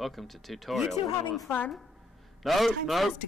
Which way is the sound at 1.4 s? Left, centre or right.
Left.